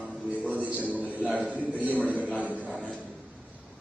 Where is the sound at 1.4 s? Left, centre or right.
Right.